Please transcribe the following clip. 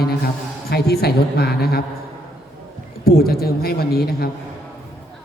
นะครับ ใครที่ใส่รถมานะครับ ปู่จะเจิมให้วันนี้นะครับ